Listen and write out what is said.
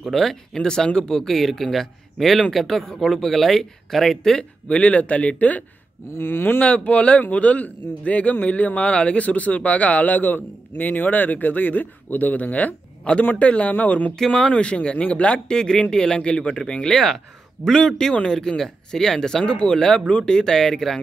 கூட இந்த சங்குப்பூக்கு இருக்குங்க. மேலும் கெட்ட கொழுப்புகளை கரைத்து வெளியில் தள்ளிட்டு முன்ன போல் முதல் தேகம் மெல்லியமான அழகு சுறுசுறுப்பாக அழகு மேனியோடு இருக்கிறது இது உதவுதுங்க. அது மட்டும் இல்லாமல் ஒரு முக்கியமான விஷயங்க, நீங்கள் black tea green tea எல்லாம் கேள்விப்பட்டிருப்பீங்க இல்லையா? ப்ளூ டீ ஒன்று இருக்குங்க. சரியா? இந்த சங்குப்பூவில் ப்ளூ டீ தயாரிக்கிறாங்க.